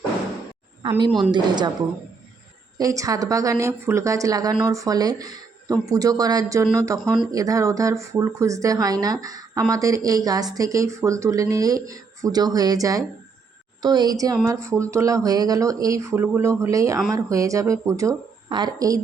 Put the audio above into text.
আমি মন্দিরে যাব। এই ছাদ বাগানে ফুল গাছ লাগানোর ফলে পুজো করার জন্য তখন এধার ওধার ফুল খুঁজতে হয় না, আমাদের এই গাছ থেকেই ফুল তুলে নিয়েই পুজো হয়ে যায়। তো এই যে আমার ফুল তোলা হয়ে গেল, এই ফুলগুলো হলেই আমার হয়ে যাবে পুজো। আর এই।